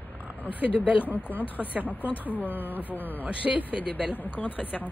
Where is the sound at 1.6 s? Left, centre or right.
Right.